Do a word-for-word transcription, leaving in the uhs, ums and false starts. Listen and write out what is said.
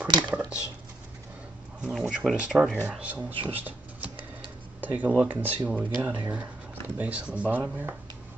Pretty cards. I don't know which way to start here, so let's just take a look and see what we got here. The base on the bottom here.